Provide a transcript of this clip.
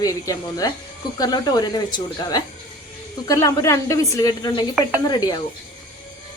വേവിക്കാൻ പോകുന്നത്. കുക്കറിലോട്ട് ഓരോന്ന് വെച്ച് കൊടുക്കാവേ. കുക്കറിലാകുമ്പോൾ 2 വിസിൽ കേട്ടിട്ടുണ്ടെങ്കിൽ പെട്ടെന്ന് റെഡിയാകും.